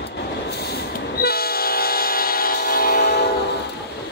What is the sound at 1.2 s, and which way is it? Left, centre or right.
Train, left.